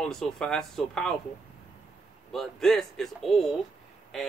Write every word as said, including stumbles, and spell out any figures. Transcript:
It's so fast, so powerful. But this is old.